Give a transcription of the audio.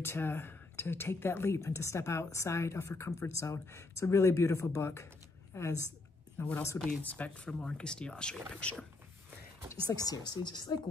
To take that leap and to step outside of her comfort zone. It's a really beautiful book. As you know, what else would we expect from Lauren Castillo? I'll show you a picture. Just like seriously, just like